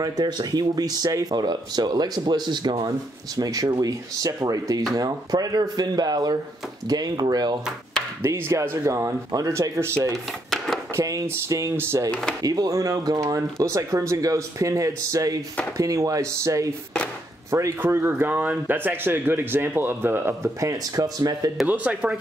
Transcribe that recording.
Right there, so he will be safe. Hold up. So Alexa Bliss is gone. Let's make sure we separate these now. Predator, Finn Balor, Gangrel. These guys are gone. Undertaker safe. Kane, Sting safe. Evil Uno gone. Looks like Crimson Ghost, Pinhead safe. Pennywise safe. Freddy Krueger gone. That's actually a good example of the pants cuffs method. It looks like Frankie